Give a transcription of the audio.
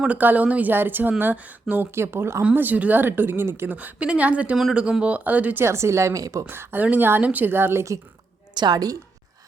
എടുക്കാമല്ലോ എന്ന് വിചാരിച്ച് വന്ന് നോക്കിയപ്പോൾ അമ്മ ചുരിദാർ ഇട്ടൊരുങ്ങി നിൽക്കുന്നു. പിന്നെ ഞാൻ സെറ്റുമുണ്ട് എടുക്കുമ്പോൾ അതൊരു ചേർച്ചയില്ലായ്മയായിപ്പോവും. അതുകൊണ്ട് ഞാനും ചുരിദാറിലേക്ക് ചാടി.